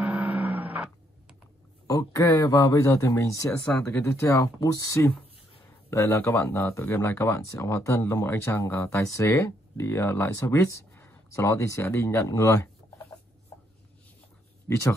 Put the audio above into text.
Ok, và bây giờ thì mình sẽ sang tới cái tiếp theo, Bus Sim. Đây là các bạn, tựa game này các bạn sẽ hóa thân là một anh chàng tài xế đi lái xe buýt. Sau đó thì sẽ đi nhận người, đi chở.